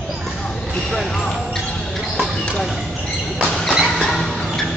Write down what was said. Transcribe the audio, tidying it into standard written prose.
Good try. Good try.